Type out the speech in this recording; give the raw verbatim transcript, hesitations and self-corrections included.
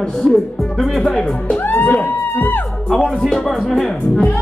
Shit. Do me a favor. Let's go. I want to hear a verse from him.